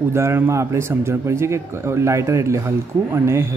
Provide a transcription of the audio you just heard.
ઉદાહરણમાં આપણે સમજણ પડી છે કે લાઇટર એટલે હલકું અને.